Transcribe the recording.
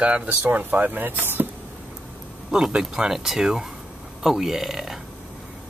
Got out of the store in 5 minutes. LittleBigPlanet 2. Oh yeah.